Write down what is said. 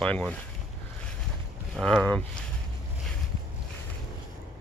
Find one.